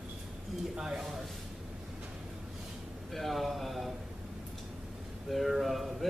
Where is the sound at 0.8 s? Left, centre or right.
Centre.